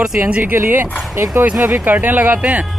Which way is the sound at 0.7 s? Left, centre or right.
Right.